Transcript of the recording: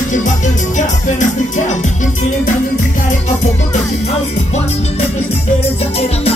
Ceva în cap, era stricau, indiferent de care au făcut-o și au scăpat. Totuși diferența era.